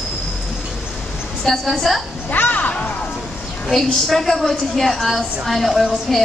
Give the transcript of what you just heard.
Ist das besser? Ja! Ich spreche heute hier als eine Europäerin.